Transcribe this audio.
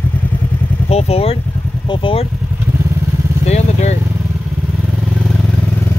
Pull forward, pull forward. Stay on the dirt.